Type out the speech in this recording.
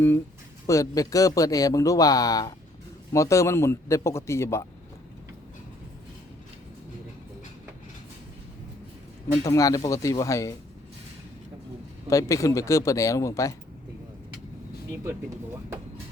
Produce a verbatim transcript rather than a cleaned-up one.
เปิดเบรกเกอร์เปิดแอร์เบิ่งดูว่า มอเตอร์มันหมุนได้ปกติอยู่บ่ มันทำงานได้ปกติบ่ให้ ไปไปขึ้นเบรกเกอร์เปิดแอร์ลงเบิ่งไป นี่เปิดเป็นอยู่บ่วะ